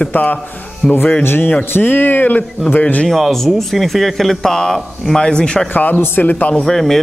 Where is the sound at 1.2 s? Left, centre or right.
Left.